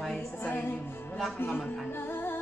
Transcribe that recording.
Sa sarili mo. Wala kang kamag-anak.